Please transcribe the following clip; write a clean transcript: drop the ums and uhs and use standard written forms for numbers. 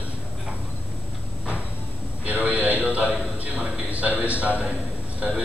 25వ తారీఖు నుంచి మనకి సర్వే స్టార్ట్ అయింది. సర్వే.